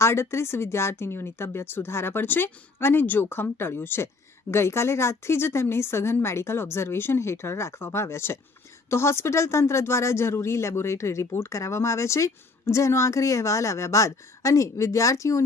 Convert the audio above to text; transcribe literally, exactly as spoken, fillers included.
આડત્રીસ વિદ્યાર્થીનીઓની તબિયત સુધારા પર છે અને જોખમ ટળ્યું છે. ગઈકાલે રાતથી જ તેમને સઘન મેડિકલ ઓબ્ઝર્વેશન હેઠળ રાખવામાં આવ્યા છે. તો હોસ્પિટલ તંત્ર દ્વારા જરૂરી લેબોરેટરી રિપોર્ટ કરાવવામાં આવ્યા છે, જેનો આખરી અહેવાલ આવ્યા બાદ અને વિદ્યાર્થીઓની.